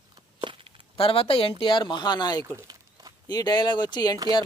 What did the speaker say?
తర్వాత ఎన్టీఆర్ మహానాయకుడు. ఈ డైలాగ్ వచ్చి ఎన్టీఆర్.